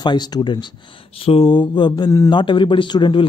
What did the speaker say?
5 students. So not everybody student will